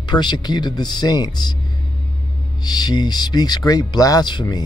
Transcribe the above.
Persecuted the saints. She speaks great blasphemy.